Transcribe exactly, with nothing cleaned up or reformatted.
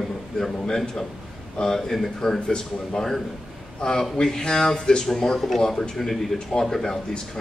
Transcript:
Their momentum uh, in the current fiscal environment. Uh, we have this remarkable opportunity to talk about these kinds.